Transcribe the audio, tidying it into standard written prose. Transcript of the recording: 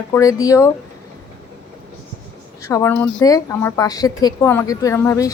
করে দিও সবার মধ্যে, আমার পাশে থেকো, আমাকে একটু এরমভাবেই।